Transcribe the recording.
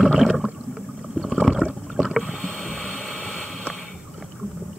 (no speech)